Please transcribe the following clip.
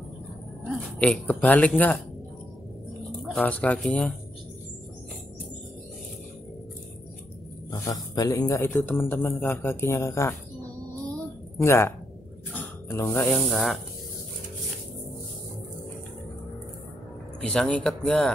Kebalik nggak kaos kakinya? Kakak kebalik nggak itu teman-teman kaos kakinya kakak? Enggak. Kalau enggak ya enggak. Bisa ngikat nggak?